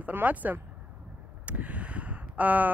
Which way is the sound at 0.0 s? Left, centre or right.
Right.